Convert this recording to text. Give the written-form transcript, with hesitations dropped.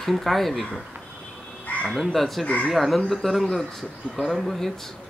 आणखीन काय आहे वेगळं? आनंदाचे डोही आनंद तरंग, तुकाराम हेच.